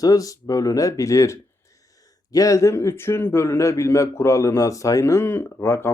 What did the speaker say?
Bölünebilir. Geldim 3'ün bölünebilme kuralına. Sayının rakam.